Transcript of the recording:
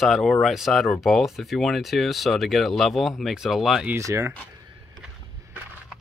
Side or right side or both if you wanted to. So to get it level makes it a lot easier.